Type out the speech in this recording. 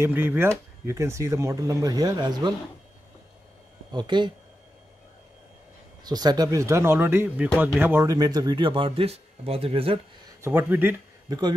DVR. You can see the model number here as well. Okay, so setup is done already because we have already made the video about this, about the Wzzard. So what we did, because